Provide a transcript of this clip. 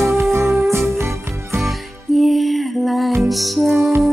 夜来香。